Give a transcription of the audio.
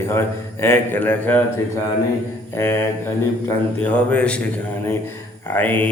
হয়। এক লেখা যেখানে এক আলিফ টানতে হবে সেখানে।